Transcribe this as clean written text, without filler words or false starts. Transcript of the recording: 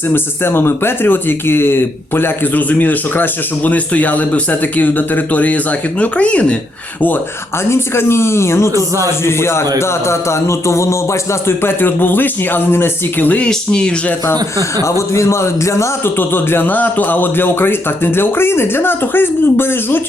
Цими системами Петріот, які поляки зрозуміли, що краще, щоб вони стояли би все-таки на території Західної України. От. А німці кажуть: ні, ні, ну то знаєш як, да, ну то воно, бач, нас той Петріот був лишній, але не настільки лишній вже там. А от він мав для НАТО, то для НАТО, а от для України, так не для України, для НАТО, хай бережуть.